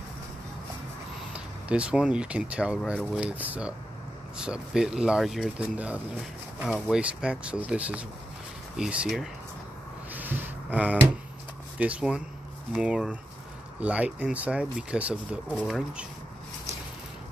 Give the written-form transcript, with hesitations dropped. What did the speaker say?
This one you can tell right away it's a bit larger than the other waist pack, so this is easier. This one more light inside because of the orange.